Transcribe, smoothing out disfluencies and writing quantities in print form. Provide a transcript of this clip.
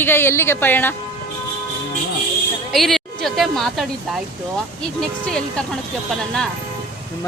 ಈಗ ಎಲ್ಲಿಗೆ ಪಯಣ? ಇವ್ರ ಜೊತೆ ಮಾತಾಡಿದ್ದಾಯ್ತು. ಈಗ ನೆಕ್ಸ್ಟ್ ಎಲ್ಲಿ ಕರ್ಕೊಂಡು ಹೋಗ್ತೀಯಪ್ಪ ನನ್ನ? ನಿಮ್ಮ.